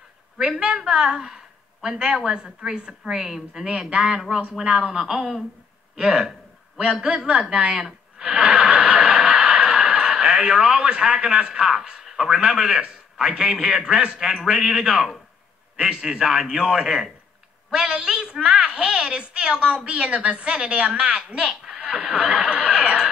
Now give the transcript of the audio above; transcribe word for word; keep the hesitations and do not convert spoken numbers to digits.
Remember when there was the Three Supremes and then Diana Ross went out on her own? Yeah. Well, good luck, Diana. Uh, you're always hacking us cops. But remember this. I came here dressed and ready to go. This is on your head. Well, at least my head is still gonna be in the vicinity of my neck. Yeah.